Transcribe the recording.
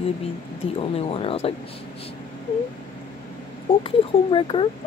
You would be the only one. And I was like, okay, homewrecker.